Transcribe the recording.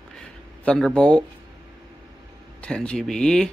Thunderbolt, 10 GBE.